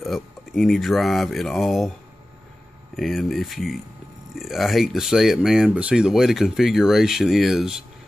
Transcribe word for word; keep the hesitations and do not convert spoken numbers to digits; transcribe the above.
uh, any drive at all. And if you, I hate to say it, man, but see, the way the configuration is,